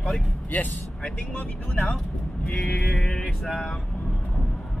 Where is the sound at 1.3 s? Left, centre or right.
Left.